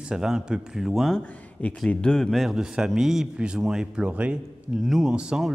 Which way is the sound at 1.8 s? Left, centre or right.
Centre.